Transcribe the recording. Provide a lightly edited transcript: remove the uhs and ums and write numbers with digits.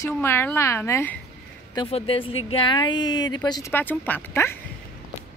Filmar lá, né? Então vou desligar e depois a gente bate um papo, tá?